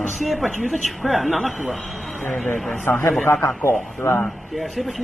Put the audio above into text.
397块啊，哪能过啊？ 对对对，上海物价介高，对伐？ 对啊，397